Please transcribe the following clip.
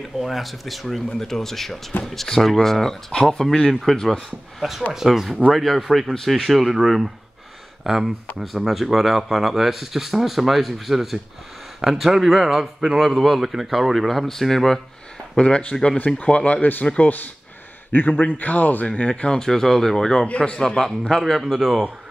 Or out of this room when the doors are shut. It's so £500,000 quid's worth. That's right. Of radio frequency shielded room. There's the magic word Alpine up there. It's just the most amazing facility. And terribly rare. I've been all over the world looking at car audio, but I haven't seen anywhere where they've actually got anything quite like this. And of course, you can bring cars in here, can't you, as well, dear boy? Go on, press that button. How do we open the door?